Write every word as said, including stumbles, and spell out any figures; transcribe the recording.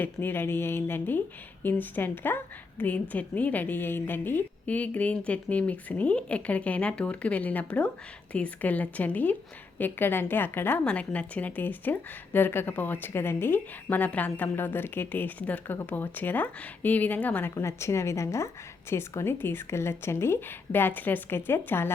Chutney ready అయిందండి. ఇన్స్టెంట్గా green chutney ready అయిందండి. ఈ గ్రీన్ చట్నీ మిక్స్ని ఎక్కడికైనా టూర్కి వెళ్ళినప్పుడు తీసుకెళ్ళొచ్చండి. ఎక్కడంటే అక్కడ మనకు నచ్చిన టేస్ట్ దొరకకపోవచ్చు కదండి. మన ప్రాంతంలో దొరికే టేస్ట్ దొరకకపోవచ్చు కదా. ఈ విధంగా మనకు నచ్చిన విధంగా చేసుకొని తీసుకెళ్ళొచ్చండి. బ్యాచిలర్స్కి అయితే చాలా.